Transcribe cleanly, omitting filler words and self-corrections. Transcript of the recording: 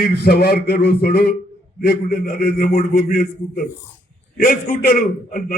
సావర్కర్ వస్తాడు, లేకుంటే నరేంద్ర మోడీ బొమ్మ వేసుకుంటారు.